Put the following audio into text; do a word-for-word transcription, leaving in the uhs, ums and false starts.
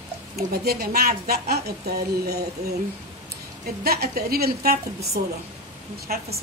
يبقى دي يا جماعة الدقة بتاع الدقة تقريبا بتاعت البصاره، مش عارفه.